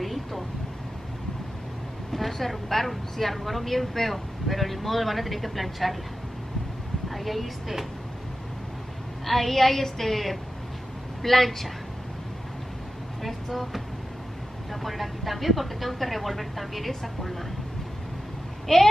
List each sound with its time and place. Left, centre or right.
0.0 s vehicle: centre
2.1 s speech: centre
7.1 s a woman's voice: centre
9.2 s a woman's voice: centre
13.2 s vehicle: centre
14.7 s speech: centre
18.7 s a woman's voice: centre